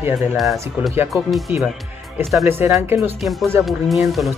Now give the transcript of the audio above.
De la psicología cognitiva establecerán que los tiempos de aburrimiento, los